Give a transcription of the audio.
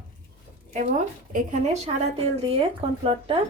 এবং এখানে সাদা তেল দিয়ে কর্নফ্লাওয়ারটা।